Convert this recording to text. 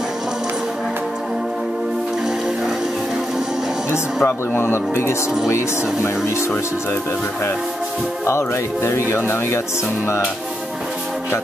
This is probably one of the biggest wastes of my resources I've ever had. Alright, there you go. Now we got some.